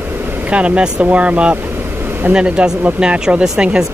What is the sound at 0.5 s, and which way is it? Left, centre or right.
Speech, centre.